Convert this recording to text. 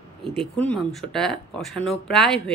এই দেখুন মাংসটা কষানো প্রায় হয়ে।